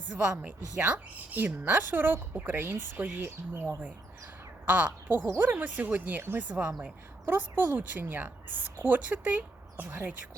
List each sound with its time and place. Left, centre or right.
0.1 s speech: centre